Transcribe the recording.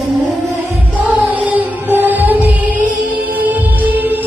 കാലം.